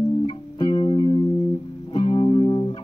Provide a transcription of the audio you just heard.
(no speech)